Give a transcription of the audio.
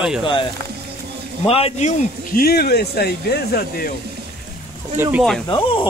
Aí, cara. Mais de 1 quilo esse aí, benza Deus. Ele não morre não,